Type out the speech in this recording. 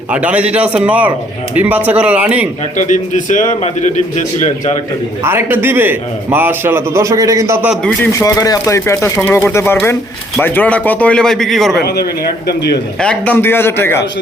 আর ডানে যেটা আছে নর, ডিম বাচ্চা করা রানিং। একটা ডিম দিছে, মাদিরে ডিম দিয়ে তুলে আনছে, আরেকটা দিবে। আরেকটা দিবে। হ্যাঁ। মাশাআল্লাহ। তো দর্শক, এটা কিন্তু আপনার দুই টিম সহকারে আপনার এই পেয়ারটা সংগ্রহ করতে পারবেন। ভাই, জোড়াটা কত হইলে ভাই বিক্রি করবেন? দেবেন একদম 2000। একদম 2000 টাকা।